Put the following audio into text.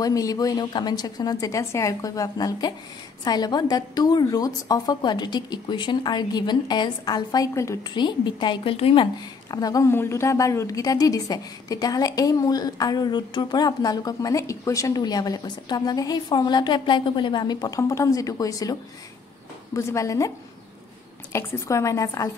মিলিবই এনেও কমেণ্ট ছেকশ্যনত যেতিয়া শ্বেয়াৰ কৰিব আপোনালোকে চাই ল'ব। The two roots of a quadratic equation are given as alpha equal to 3, beta equal to ইমান। আপোনালোকক মূল দুটা বা ৰুটকেইটা দি দিছে, তেতিয়াহ'লে এই মূল আৰু ৰুটটোৰ পৰা আপোনালোকক মানে ইকুৱেশ্যনটো উলিয়াবলৈ কৈছে। তো আপোনালোকে সেই ফৰ্মুলাটো এপ্লাই কৰিব লাগিব, আমি প্ৰথম প্ৰথম যিটো কৈছিলোঁ, বুজি পালেনে? X square minus alpha.